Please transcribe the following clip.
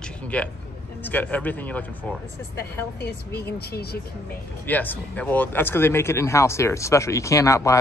You can get. It's got everything you're looking for. This is the healthiest vegan cheese you can make. Yes, well, that's because they make it in-house here. It's special. You cannot buy